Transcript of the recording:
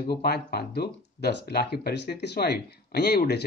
5, 5 દુ 10. એટલે આખી પરિસ્થિતિ શું આવી? અહીંયા ઉડે છે.